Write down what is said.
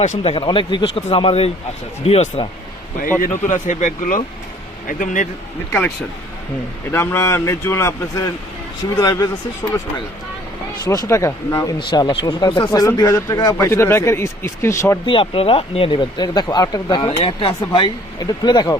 Collection দেখেন, অনেক request করতেছে আমার এই ভিউয়ার্সরা। ভাই, এই যে নতুন আছে এই ব্যাগগুলো, একদম net net collection. এটা আমরা ন্যায্য মূল্যে আপনার সীমিত লাভ আছে 1600 টাকা। 1600 টাকা? না। ইনশাআল্লাহ 1600 টাকা দেখতে পাচ্ছেন। 2000 টাকা। প্রতিটা ব্যাগের স্ক্রিনশট দিয়ে আপনারা নিয়ে নেবেন। দেখো আরেকটা দেখো। আর একটা আছে ভাই। এটা খুলে দেখো।